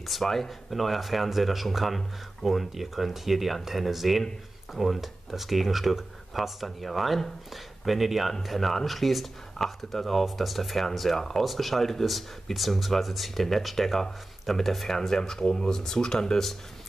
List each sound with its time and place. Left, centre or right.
0.0 s speech: centre
15.0 s speech: centre